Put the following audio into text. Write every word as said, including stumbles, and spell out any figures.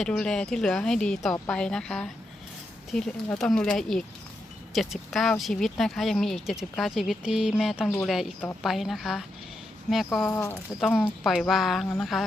จะดูแลที่เหลือให้ดีต่อไปนะคะ ที่เราต้องดูแลอีก เจ็ดสิบเก้า ชีวิตนะคะ ยังมีอีก เจ็ดสิบเก้า ชีวิตที่แม่ต้องดูแลอีกต่อไปนะคะ แม่ก็จะต้องปล่อยวางนะคะ